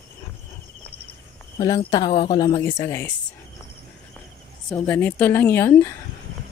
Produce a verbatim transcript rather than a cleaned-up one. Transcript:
Walang tao, ako lang mag-isa guys. So ganito lang yon.